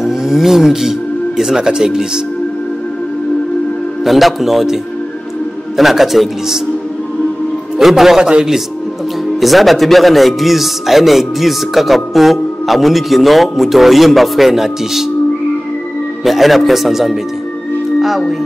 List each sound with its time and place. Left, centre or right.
0.0 s speech: centre
4.0 s a man's voice: centre
5.8 s a man's voice: centre
7.8 s a man's voice: centre
8.2 s a man's voice: centre
9.4 s a man's voice: centre
16.3 s a man's voice: centre
17.9 s music: centre